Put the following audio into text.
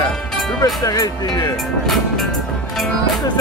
Du bist der Richtige.